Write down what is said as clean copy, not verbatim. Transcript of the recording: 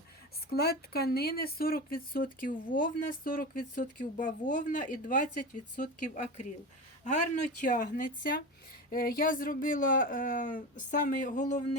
Склад тканини: 40% вовна, 40% бавовна і 20% акрил. Гарно тягнеться. Я зробила саме головне.